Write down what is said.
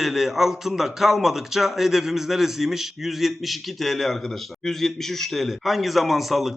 TL altında kalmadıkça hedefimiz neresiymiş? 172 TL arkadaşlar. 173 TL. Hangi zamansallık?